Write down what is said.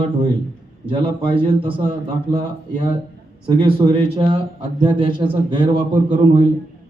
होईल. ज्याला पाहिजे तसा दाखला या सगळे सोयरेच्या अध्यादेशाचा गैरवापर करून होईल.